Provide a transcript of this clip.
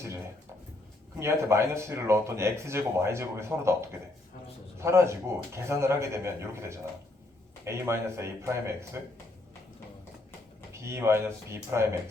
1을 해. 그럼 얘한테 마이너스 1을 넣었더니 x제곱 y제곱이 서로 다 어떻게 돼? 사라지고 계산을 하게 되면 이렇게 되잖아. a 마이너스 a prime x, b 마이너스 b prime x.